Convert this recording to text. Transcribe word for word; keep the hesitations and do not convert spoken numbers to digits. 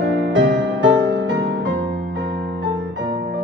(no speech)